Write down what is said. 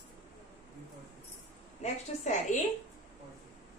Next sari.